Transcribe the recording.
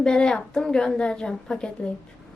Bere yaptım, göndereceğim paketleyip.